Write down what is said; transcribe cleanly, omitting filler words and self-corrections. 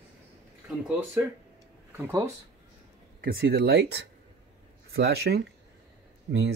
Come closer. Come close. You can see the light flashing. Means